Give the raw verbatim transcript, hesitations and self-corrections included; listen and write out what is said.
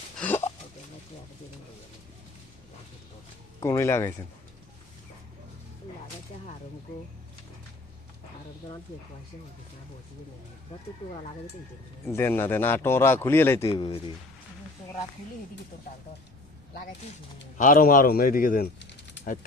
কোনই লাগাইছেন? লাগাইতে হারম গো, হারম তো পয়সা হইতেছে না, বসে তোরা লাগাইতে। দেন না, দেন আর টোরা খুলিয়ে লাইতে হইব এদিকে। তোরা খুলে এদিকে তোর টান তোর লাগাইতে। হারম হারম এইদিকে দেন।